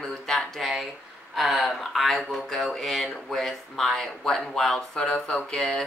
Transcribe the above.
Mood that day. I will go in with my Wet n Wild Photofocus.